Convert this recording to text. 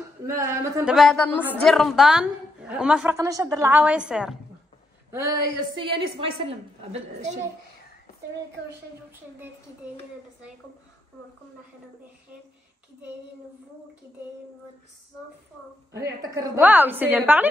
ما دابا هذا النص ديال رمضان وما فرقناش هاد العوايصير. آه، السي يانيس بغى يسلم. السلام عليكم الشباب والشابات، كي دايرين؟ لاباس عليكم؟ أموركم على خير بخير؟ كي دايرين vous؟ كي دايرين vos enfants؟ يعطيك الرضا. واو، c'est bien parlé.